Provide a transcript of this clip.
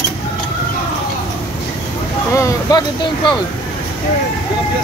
Bagă, dă încoa.